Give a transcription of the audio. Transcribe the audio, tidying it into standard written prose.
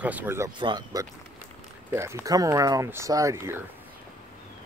Customers up front, but yeah, if you come around the side here,